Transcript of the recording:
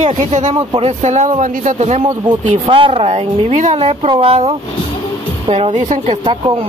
Y aquí tenemos por este lado, bandita, tenemos butifarra. En mi vida la he probado, pero dicen que está con